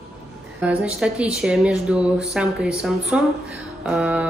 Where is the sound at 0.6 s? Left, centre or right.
Centre.